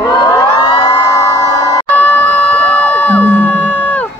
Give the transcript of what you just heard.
And now,